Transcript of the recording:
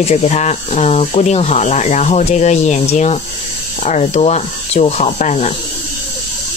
位置给它固定好了，然后这个眼睛、耳朵就好办了。